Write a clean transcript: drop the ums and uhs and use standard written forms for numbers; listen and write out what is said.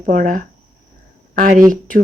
পড়া। আর একটু।